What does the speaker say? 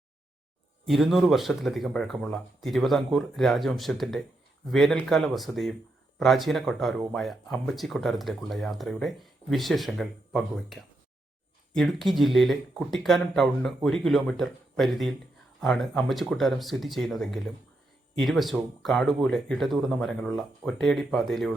200 വർഷത്തിലധികം പഴക്കമുള്ള തിരുവിതാംകൂർ രാജവംശത്തിന്റെ വേനൽക്കാല വസതിയും പ്രാചീന കൊട്ടാരവുമായ അമ്മച്ചി കൊട്ടാരത്തിലേക്കുള്ള യാത്രയുടെ വിശേഷങ്ങൾ പങ്കുവയ്ക്കാം. ഇടുക്കി ജില്ലയിലെ കുട്ടിക്കാനം ടൗണിന് 1 കിലോമീറ്റർ പരിധിയിൽ ആണ് അമ്മച്ചി കൊട്ടാരം സ്ഥിതി ചെയ്യുന്നതെങ്കിലും ഇരുവശവും കാടുപോലെ ഇടതൂർന്ന മരങ്ങളുള്ള ഒറ്റയടി പാതയിലുള്ള.